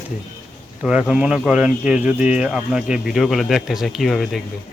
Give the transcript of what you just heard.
তো এখন মনে করেন কেউ যদি আপনাকে ভিডিও কলে দেখতে চায়, কীভাবে দেখবে?